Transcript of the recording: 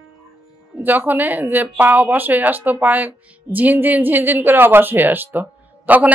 যখন যে পা অবশ হয়ে আসতো, পায়ে ঝিনঝিন ঝিনঝিন করে অবশ হয়ে আসতো, তখন।